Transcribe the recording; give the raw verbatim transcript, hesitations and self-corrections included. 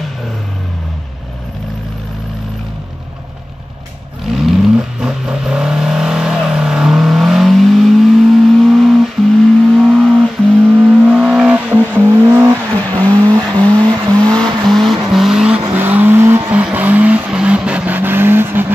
(no speech)